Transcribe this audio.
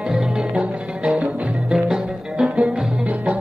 (no speech)